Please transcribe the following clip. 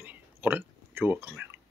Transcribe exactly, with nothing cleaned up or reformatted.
これ今日はかめ。